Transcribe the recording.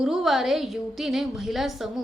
ગુરુવારે યુવતીને મહિલા સમૂહ.